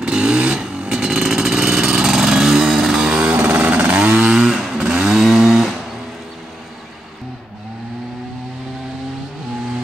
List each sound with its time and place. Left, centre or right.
0.0 s vehicle: centre
3.3 s music: right
3.6 s a sound: right
4.2 s vehicle: centre
4.7 s chainsaw: centre